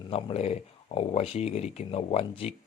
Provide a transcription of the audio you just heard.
നമ്മളെ വശീകരിക്കുന്ന,